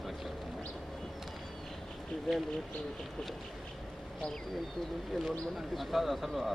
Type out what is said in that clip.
కాబట్టి L2 నుంచి L1 కాదు అసలు.